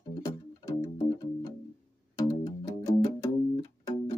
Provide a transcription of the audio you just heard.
(no speech)